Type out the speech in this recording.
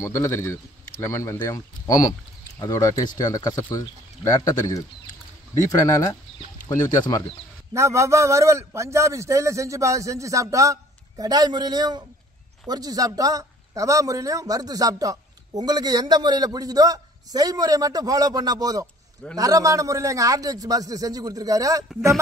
முதல்ல தெரிஞ்சுது. லெமன், வெந்தயம், ஓமம், அதோட டேஸ்ட்டு, அந்த கசப்பு டேரெக்டாக தெரிஞ்சுது. டீப் ஃப்ரைனால கொஞ்சம் வித்தியாசமாக இருக்குது. நான் வவ்வா வறுவல் பஞ்சாபி ஸ்டைலில் செஞ்சு சாப்பிட்டோம். கடாய் முறையிலையும் பொரிச்சு சாப்பிட்டோம், தவா முறையிலையும் வறுத்து சாப்பிட்டோம். உங்களுக்கு எந்த முறையில் பிடிக்குதோ செய்முறையை மட்டும் ஃபாலோ பண்ணால் போதும். தரமான முறையில் எங்கள் ஆர்டிஎக்ஸ் மாஸ்டர் செஞ்சு கொடுத்துருக்காரு. இந்த.